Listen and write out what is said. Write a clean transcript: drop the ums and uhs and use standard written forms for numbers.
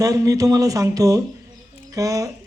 तर मी तुम्हाला सांगतो का.